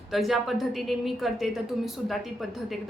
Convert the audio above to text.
तर ज्या पद्धतीने मी करते तर तुम्ही सुद्धा ती पद्धत एकदा